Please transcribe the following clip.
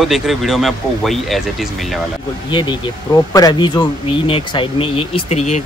तो देख रहे हो वीडियो में आपको वही as it is मिलने वाला है। बिल्कुल, ये देखिए प्रॉपर अभी जो V neck side में ये इस तरीके।